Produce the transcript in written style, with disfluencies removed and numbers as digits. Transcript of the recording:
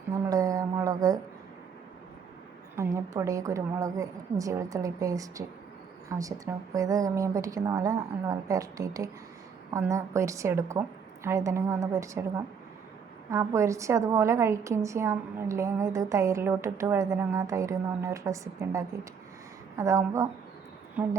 നമ്മൾ മുളക്, മഞ്ഞൾപ്പൊടി, കുരുമുളക്, ഇഞ്ചി വെളുത്തുള്ളി പേസ്റ്റ്, ആവശ്യത്തിന് ഉപ്പ്, ഇത് മീൻ പൊരിക്കുന്ന പോലെ നല്ലപോലെ പുരട്ടിയിട്ട് ഒന്ന് പൊരിച്ചെടുക്കും. വഴുതനങ്ങ ഒന്ന് പൊരിച്ചെടുക്കും. ആ പൊരിച്ച് അതുപോലെ കഴിക്കുകയും ചെയ്യാം. ഇല്ലെങ്കിൽ ഇത് തൈരിലോട്ടിട്ട് വഴുതനങ്ങ തൈര് എന്ന് പറഞ്ഞ ഒരു റെസിപ്പി ഉണ്ടാക്കിയിട്ട് അതാകുമ്പോൾ.